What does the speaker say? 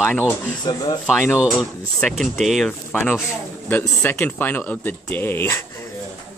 Final second day of final, the second final of the day. Oh yeah.